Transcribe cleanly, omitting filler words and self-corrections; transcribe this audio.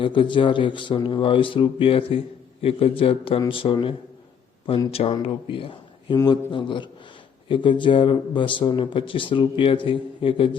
1122 રૂપિયાથી 1355 રૂપિયા. હિંમતનગર 1225 રૂપિયાથી એક